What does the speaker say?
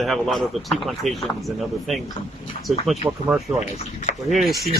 They have a lot of the tea plantations and other things, and so it's much more commercialized. But here it seems.